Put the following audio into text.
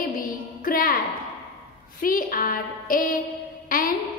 B, crab. C R A N.